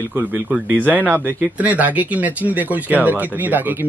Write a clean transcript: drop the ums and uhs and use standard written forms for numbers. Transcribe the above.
बिल्कुल बिल्कुल। डिजाइन आप देखिए, कितने धागे की मैचिंग देखो इसके अंदर, क्या बात है, बिल्कुल। कितनी धागे की।